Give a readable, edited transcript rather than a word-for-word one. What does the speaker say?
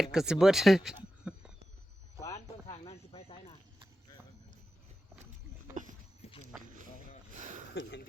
ก็สิเบิด หวานเบิ่งข้างนั้นสิไปไสนะ